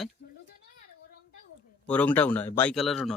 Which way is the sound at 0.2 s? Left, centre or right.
Left.